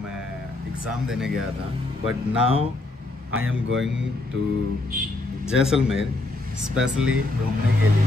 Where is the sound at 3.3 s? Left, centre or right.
Right.